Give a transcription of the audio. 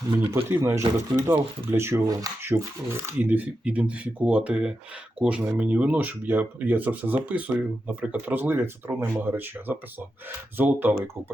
Мені потрібно, я вже розповідав, для чого, щоб ідентифікувати кожне мені вино, щоб я це все записую. Наприклад, розлив я цитронний магарача, записав. Золотавий ковпачок.